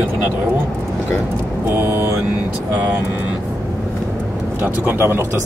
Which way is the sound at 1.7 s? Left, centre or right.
Right.